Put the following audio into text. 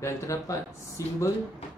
Dan terdapat simbol.